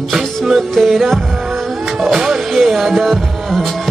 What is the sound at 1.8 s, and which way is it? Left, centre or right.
Music, centre.